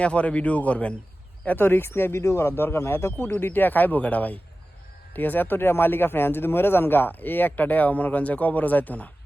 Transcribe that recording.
পরে ভিডিও করবেন। এত রিস্ক নিয়ে ভিডিও করার দরকার নাই। এত কোটি কোটি টাকা খাইবো কেটা ভাই, ঠিক আছে? এত টাকা মালিক আপনি যদি মরে যান গা, এই একটা টাকা মনে করেন যে কবরে যাইতো না।